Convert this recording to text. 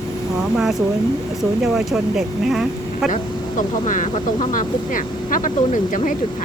อ๋อมาศูนย์เยาวชนเด็กนะคะ แล้วตรงเข้ามาพอตรงเข้ามาปุ๊บเนี่ยถ้าประตูหนึ่งจะไม่ให้จุดขาย